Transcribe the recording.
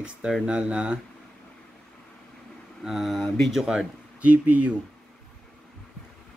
External na video card, GPU.